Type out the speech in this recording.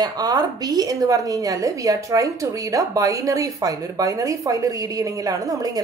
RB എന്ന് പറഞ്ഞു കഴിഞ്ഞാൽ we are trying to read a binary file. ഒരു binary file read ചെയ്യണമെങ്കിലാണ് നമ്മളിങ്ങനെ.